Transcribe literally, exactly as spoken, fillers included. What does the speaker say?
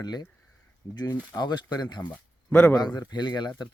म्हणले जून ऑगस्टपर्यंत थांबा. बरोबर. बाग जर फेल गेला तर.